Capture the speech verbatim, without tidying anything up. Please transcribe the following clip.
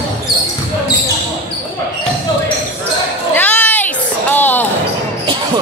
Nice! Oh.